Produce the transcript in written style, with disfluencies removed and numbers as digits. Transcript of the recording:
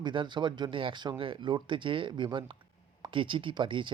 বিধানসভার জন্য একসঙ্গে লড়তে চেয়ে বিমানকে চিঠি পাঠিয়েছে।